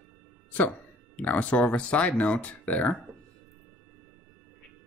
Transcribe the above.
So, that was sort of a side note there.